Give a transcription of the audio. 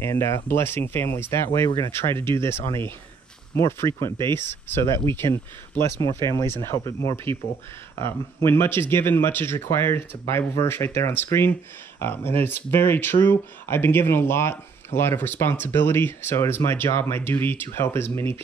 And blessing families that way. We're going to try to do this on a more frequent base so that we can bless more families and help more people. When much is given, much is required. It's a Bible verse right there on screen. And it's very true. I've been given a lot of responsibility. So it is my job, my duty to help as many people.